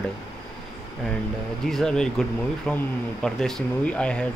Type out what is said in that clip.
And these are very good movie. From Pardesi movie, I had